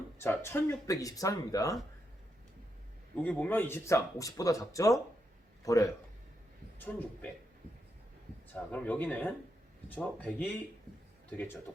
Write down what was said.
자, 1623입니다. 여기 보면 23, 50보다 작죠? 버려요. 1600. 자, 그럼 여기는 그쵸? 100이 되겠죠.